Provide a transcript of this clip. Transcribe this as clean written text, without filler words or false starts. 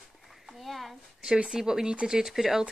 Yeah. Shall we see what we need to do to put it all